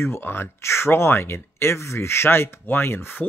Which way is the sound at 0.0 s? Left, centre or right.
Left.